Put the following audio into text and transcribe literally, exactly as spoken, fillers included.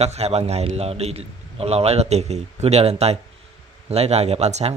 Cất hai ba ngày là đi lâu lâu lấy ra tiệc thì cứ đeo lên tay, lấy ra gặp ánh sáng.